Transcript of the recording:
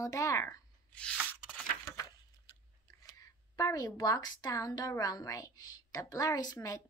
There. Barbie walks down the runway. The Blurries make